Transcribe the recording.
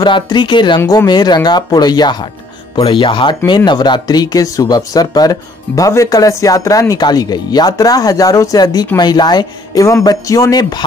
नवरात्रि के रंगों में रंगा पोड़ैयाहाट। पोड़ैयाहाट में नवरात्रि के शुभ अवसर पर भव्य कलश यात्रा निकाली गई। यात्रा हजारों से अधिक महिलाएं एवं बच्चियों ने